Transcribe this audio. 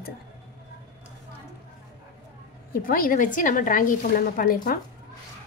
இப்போ இதை வச்சு நம்ம டிராயிங் இப்போ நம்ம பண்ணியிருக்கோம்.